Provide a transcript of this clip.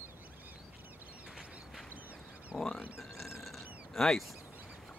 One. Nice.